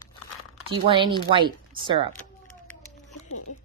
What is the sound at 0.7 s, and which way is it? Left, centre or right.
Speech, centre.